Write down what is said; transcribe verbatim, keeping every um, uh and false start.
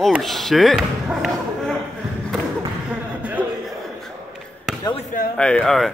Oh shit. Hey, all right.